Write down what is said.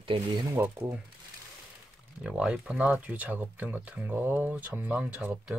때 미리 해놓은 것 같고, 이제 와이퍼나 뒤 작업등 같은 거, 전망 작업등.